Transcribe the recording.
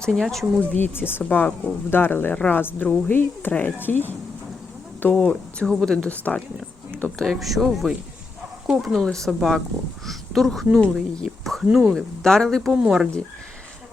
Цуценячому віці собаку вдарили раз, другий, третій, то цього буде достатньо. Тобто, якщо ви копнули собаку, штурхнули її, пхнули, вдарили по морді,